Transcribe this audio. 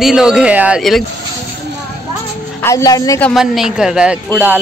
लोग हैं यार ये लोग। आज लड़ने का मन नहीं कर रहा है, उड़ा।